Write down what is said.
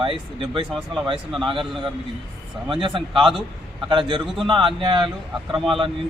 70 సంవత్సరాల వయసున్న నాగార్జున గారు మీకు సమంజసం కాదు. అక్కడ జరుగుతున్న అన్యాయాలు, అక్రమాలన్నింటినీ.